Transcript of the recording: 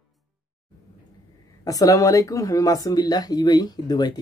আসসালামু আলাইকুম, আমি মাসুম বিল্লাহ, ইউএই, দুবাই থেকে।